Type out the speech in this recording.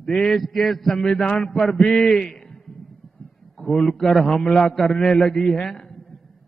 देश के संविधान पर भी खुलकर हमला करने लगी है।